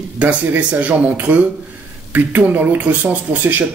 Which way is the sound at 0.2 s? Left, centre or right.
Right.